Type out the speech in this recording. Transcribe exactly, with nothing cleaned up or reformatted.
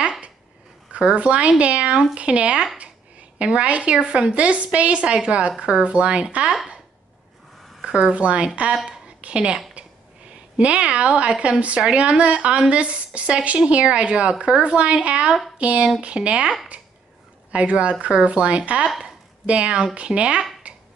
Curved line down, connect. And right here from this space, I draw a curved line up, curved line up, connect. Now I come starting on the on this section here, I draw a curved line out, in, connect. I draw a curved line up, down, connect.